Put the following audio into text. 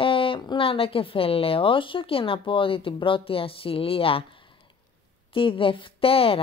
Να ανακεφαλαιώσω και να πω ότι την πρώτη ασυλία τη Δευτέρα.